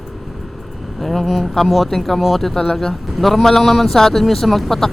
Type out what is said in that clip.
Yung kamoteng kamote talaga. Normal lang naman sa atin minsan magpatak.